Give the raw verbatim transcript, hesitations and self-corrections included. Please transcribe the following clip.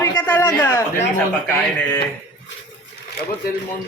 Ka talaga. Pagdating sa pagkain eh. Dapat Del Monte.